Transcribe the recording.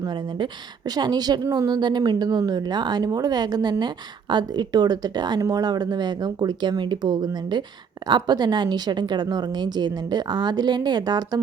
പറയുന്നുണ്ട്. പക്ഷേ അനീഷേട്ടനൊന്നും തന്നെ മിണ്ടുന്നൊന്നുമില്ല. അനുമോൾ വേഗം തന്നെ അത് ഇട്ട് കൊടുത്തിട്ട് അനുമോൾ അവിടെ നിന്ന് വേഗം കുളിക്കാൻ വേണ്ടി പോകുന്നുണ്ട്. അപ്പോൾ തന്നെ അനീഷേട്ടൻ കിടന്നുറങ്ങുകയും ചെയ്യുന്നുണ്ട്. ആദിലേന്റെ യഥാർത്ഥ